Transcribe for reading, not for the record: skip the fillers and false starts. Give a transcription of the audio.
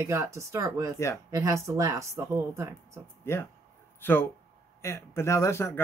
Got to start with. Yeah. It has to last the whole time. So yeah. So, but now that's not